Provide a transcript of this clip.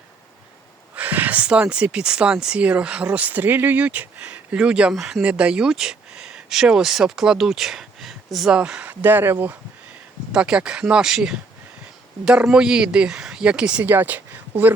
Станції, підстанції розстрілюють, людям не дають. Ще ось обкладуть за дерево, так як наші дармоїди, які сидять у.